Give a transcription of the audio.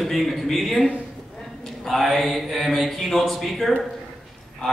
Being a comedian, I am a keynote speaker.